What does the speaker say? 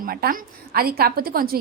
అనమాట. అది కాకపోతే కొంచెం.